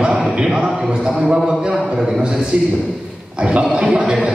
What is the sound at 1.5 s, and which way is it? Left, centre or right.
Speech, centre.